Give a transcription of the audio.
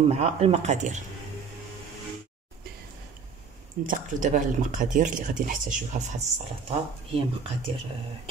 مع المقادير. ننتقلوا دابا للمقادير اللي غادي نحتاجوها في هذه السلطة. هي مقادير.